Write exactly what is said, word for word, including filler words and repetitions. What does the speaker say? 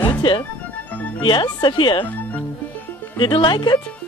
Beauty. Yes, Sophia? Did you like it?